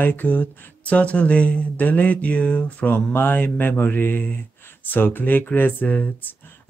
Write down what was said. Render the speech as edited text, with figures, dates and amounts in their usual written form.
I could totally delete you from my memory. So click reset.